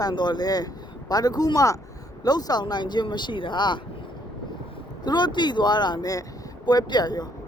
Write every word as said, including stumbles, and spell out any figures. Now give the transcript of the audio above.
တော့လဲဘာတစ်ခုမှလုပ်ဆောင်နိုင်ခြင်းမရှိတာသူတို့သိသွားတာနဲ့ပွဲပြတ်ရော။